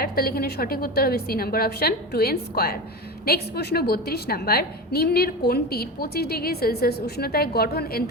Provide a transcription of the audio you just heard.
তাহলে এখানে সঠিক উত্তর হবে C number option, 2n square। Next প্রশ্ন 32 নাম্বার, নিম্নের কোনটির 25 ডিগ্রি সেলসিয়াস উষ্ণতায় গঠন।